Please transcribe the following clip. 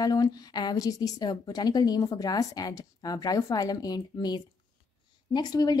Which is the botanical name of a grass, and Bryophyllum and maize. Next, we will